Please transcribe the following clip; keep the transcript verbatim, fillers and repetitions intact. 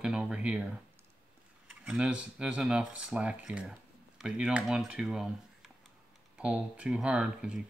Over here, and there's there's enough slack here, but you don't want to um, pull too hard because you